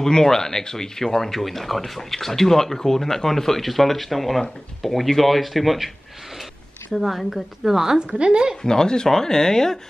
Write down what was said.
There'll be more of that next week if you are enjoying that kind of footage, because I do like recording that kind of footage as well. I just don't want to bore you guys too much. The lighting good. The lighting's good, isn't it? Nice, it's right here, yeah.